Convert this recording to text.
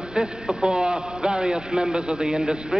Assist before various members of the industry.